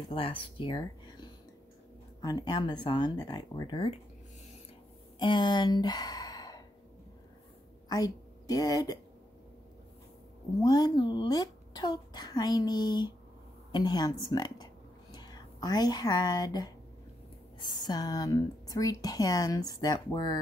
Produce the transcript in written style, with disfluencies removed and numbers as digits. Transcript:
Last year on Amazon that I ordered, and I did one little tiny enhancement. I had some 310s that were